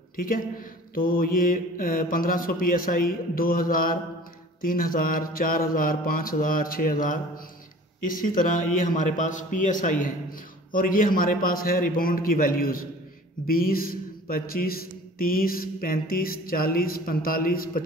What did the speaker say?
ठीक है, तो ये 1500 PSI, 2000, 3000, 4000, 5000, 6000, इसी तरह ये हमारे पास PSI है। और ये हमारे पास है रिबाउंड की वैल्यूज़ 20, 25, 30, 35, 40, 45,